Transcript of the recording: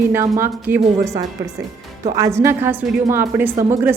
મહિનામાં કેવો વરસાદ પડશે? તો આજના ખાસ વિડીયોમાં આપણે સમગ્ર